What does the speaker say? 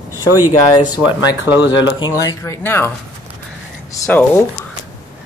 Show you guys what my clothes are looking like right now. So,